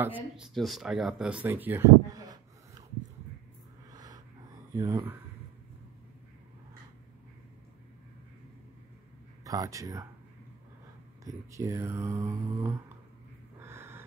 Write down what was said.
It's just, I got this. Thank you. Okay. Yeah. Caught you. Thank you.